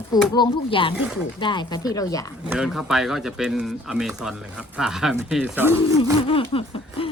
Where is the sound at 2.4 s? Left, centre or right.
Centre.